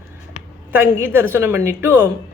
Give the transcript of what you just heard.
தங்கி தரிசனம் பண்ணிவிட்டு.